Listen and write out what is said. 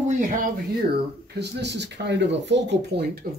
We have here, because this is kind of a focal point of